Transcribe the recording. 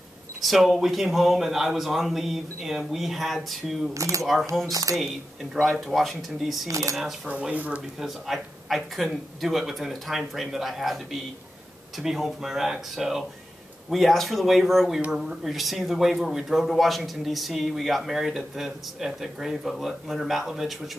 So we came home, and I was on leave, and we had to leave our home state and drive to Washington, D.C. and ask for a waiver because I couldn't do it within the time frame that I had to be home from Iraq. So we asked for the waiver. We received the waiver. We drove to Washington, D.C. We got married at the grave of Leonard Matlovich, which